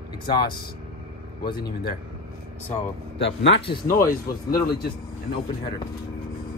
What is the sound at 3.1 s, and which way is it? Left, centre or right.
Speech, left.